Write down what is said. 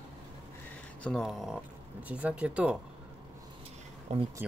その地酒とおみき。